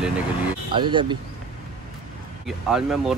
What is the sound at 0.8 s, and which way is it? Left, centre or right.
Speech, centre.